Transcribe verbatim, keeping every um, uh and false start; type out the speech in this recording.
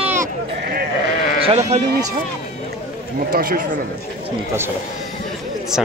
شحال خالوي شحال؟ ثمنطاش شحال؟ ثمنطاش.